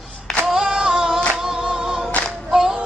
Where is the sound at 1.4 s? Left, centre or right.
Centre.